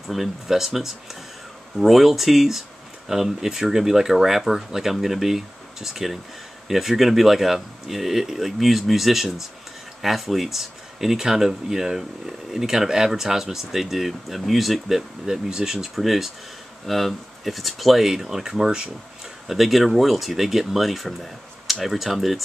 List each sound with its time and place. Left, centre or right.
0.1 s speech: centre